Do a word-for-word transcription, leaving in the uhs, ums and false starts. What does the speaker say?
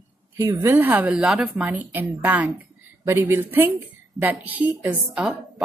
He will have a lot of money in bank, but he will think that he is a